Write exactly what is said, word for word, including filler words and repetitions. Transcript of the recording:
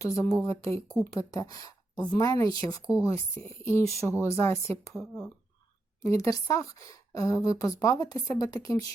Замовите і купите в мене чи в когось іншого засіб від Ерсаг, ви позбавите себе таким чином.